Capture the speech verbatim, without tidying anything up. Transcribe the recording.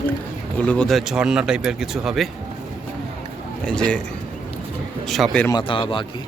এগুলো বোধহয় ঝর্ণা টাইপের কিছু হবে। এই যে সাপের মাথা বাকি।